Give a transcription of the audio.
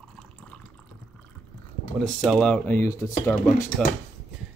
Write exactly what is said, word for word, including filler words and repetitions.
What a sellout. I used a Starbucks cup.